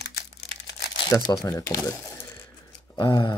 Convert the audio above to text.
Das war's mal wieder komplett. Ah.